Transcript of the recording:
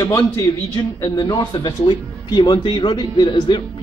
Piemonte region in the north of Italy. Piemonte, Roddy, there it is there.